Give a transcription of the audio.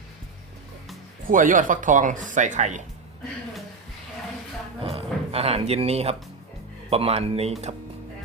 คั่วยอดฟักทองใส่ไข่ อาหารเย็นนี้ครับ ประมาณนี้ครับ